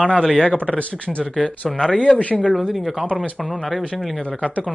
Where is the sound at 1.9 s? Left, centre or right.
Left.